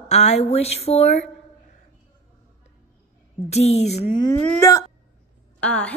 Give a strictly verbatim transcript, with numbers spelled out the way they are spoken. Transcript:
I wish for? These nuts. Uh,